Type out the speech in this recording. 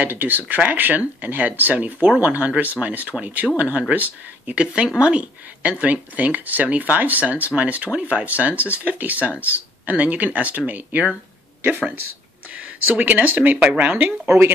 To do subtraction and had 74 one-hundredths minus 22 one-hundredths, you could think money and think 75 cents minus 25 cents is 50 cents. And then you can estimate your difference. So we can estimate by rounding, or we can